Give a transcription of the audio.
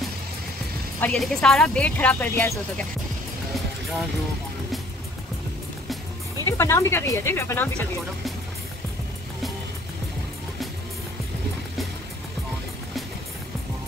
और ये देखिए सारा बेड खराब कर दिया है सो सो के। ये देखो प्रणाम भी कर रही है, देख रहे हो प्रणाम भी कर रही है।